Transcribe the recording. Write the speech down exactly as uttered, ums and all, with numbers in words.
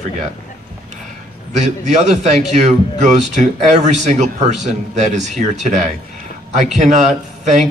Forget. The, the other thank you goes to every single person that is here today. I cannot thank